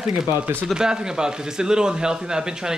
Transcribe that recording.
Thing about this, so the bad thing about this, it's a little unhealthy, and I've been trying to